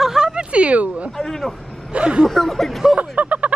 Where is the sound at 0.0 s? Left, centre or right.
Centre.